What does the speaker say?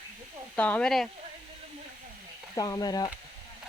താമര താമര.